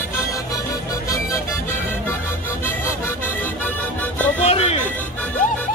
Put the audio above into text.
Pobori!